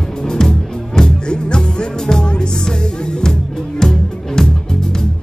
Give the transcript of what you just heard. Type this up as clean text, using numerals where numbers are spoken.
Ain't nothing more to say.